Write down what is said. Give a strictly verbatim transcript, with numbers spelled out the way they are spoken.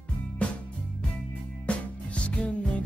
Skin.